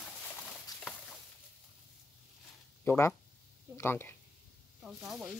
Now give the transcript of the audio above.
Chuột đâu? Còn kìa. Còn chỗ bự.